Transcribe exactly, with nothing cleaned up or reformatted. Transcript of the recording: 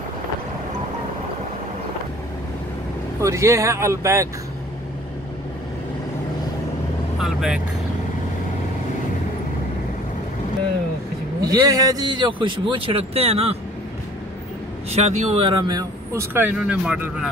और ये है अलबैक, अलबैक ये है जी जो खुशबू छिड़कते हैं ना शादियों वगैरह में, उसका इन्होंने मॉडल बना।